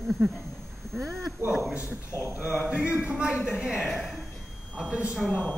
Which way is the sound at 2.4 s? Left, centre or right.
Right.